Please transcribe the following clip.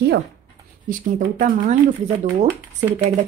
Aqui, ó. Esquenta o tamanho do frisador. Se ele pega daqui.